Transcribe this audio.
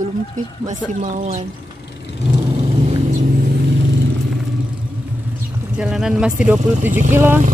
Belum pi, masih mawar. Perjalanan masih 27 kilo.